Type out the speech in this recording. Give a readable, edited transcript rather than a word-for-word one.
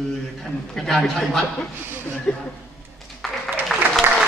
ท่านอาจารย์ชัยวัฒน์